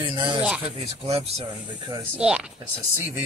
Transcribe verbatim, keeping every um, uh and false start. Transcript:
Do now is Yeah. put these gloves on because Yeah. it's a C V.